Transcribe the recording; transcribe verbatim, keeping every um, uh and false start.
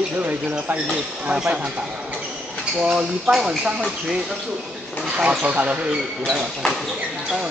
就 regular 拜日。啊，拜三打。我礼拜晚上会 create。啊，通常都会礼拜晚上就 create。礼拜晚。